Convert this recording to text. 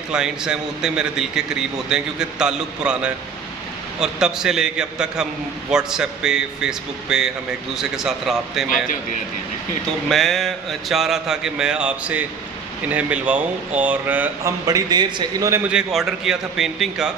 Clients हैं वो उतने मेरे दिल के करीब होते हैं क्योंकि ताल्लुक़ पुराना है और तब से लेके अब तक हम व्हाट्सएप पे, फेसबुक पे हम एक दूसरे के साथ राब्ते में हैं। बातें होती रहती हैं। तो मैं चाह रहा था कि मैं आपसे इन्हें मिलवाऊं और हम बड़ी देर से, इन्होंने मुझे एक ऑर्डर किया था पेंटिंग का।